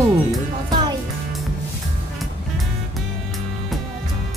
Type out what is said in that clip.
Ayun. Patay.